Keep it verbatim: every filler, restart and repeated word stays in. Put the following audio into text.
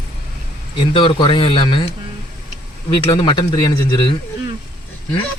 எந்த ஒரு குறையும் இல்லாமல் வீட்டில் வந்து மட்டன் பிரியாணி செஞ்சிரு. ம்.